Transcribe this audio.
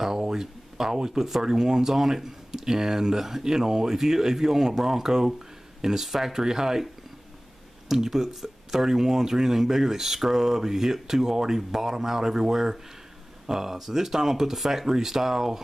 I always put 31s on it, and you know, if you own a Bronco and it's factory height and you put 31s or anything bigger, they scrub. If you hit too hard, you bottom out everywhere. So this time I put the factory style.